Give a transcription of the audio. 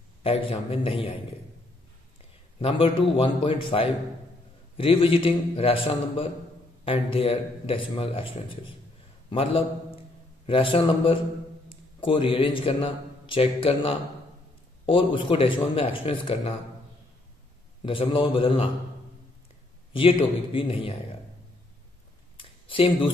Exam में नहीं आएंगे। Number 2, 1.5 revisiting rational number and their decimal expenses, मतलब रैशनल नंबर को रीअरेंज करना, चेक करना और उसको डेसिमल में एक्सपेंस करना, दशमलव में बदलना, ये टॉपिक भी नहीं आएगा। सेम।